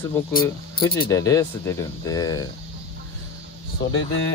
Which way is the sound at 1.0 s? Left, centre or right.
Centre.